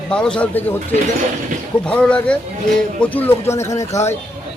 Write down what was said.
12 সাল থেকে হচ্ছে এটা। খুব ভালো লাগে যে প্রচুর লোকজন এখানে খায়।